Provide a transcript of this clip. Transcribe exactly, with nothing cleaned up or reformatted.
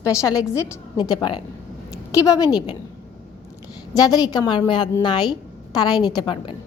Special exit নিতে পারেন। কিভাবে নেবেন? যাদের ইকামার মেয়াদ নাই তারাই নিতে পারবেন।